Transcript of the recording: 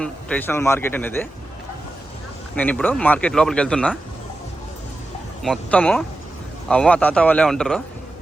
Traditional market అనేది. నేను ఇప్పుడు మార్కెట్ లోపలికి వెళ్తున్నా. మొత్తము అవ్వ తాత వాళ్ళే ఉంటారు.